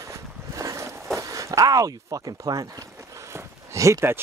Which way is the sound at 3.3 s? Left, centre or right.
Right.